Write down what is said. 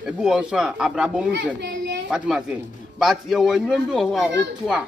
Ebi wɔ nso a abrabɔ mu nsɛm, wate ma seɛ, but yɛwɔ nnwom bi wɔ hɔ a woto a.